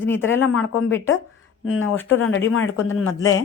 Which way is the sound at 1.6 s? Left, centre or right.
Left.